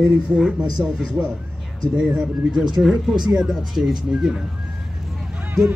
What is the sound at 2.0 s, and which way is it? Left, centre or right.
Speech, centre.